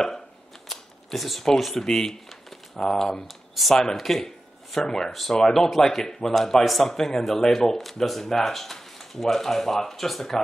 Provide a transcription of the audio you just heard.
This is supposed to be SimonK firmware. So I don't like it when I buy something and the label doesn't match what I bought. Just a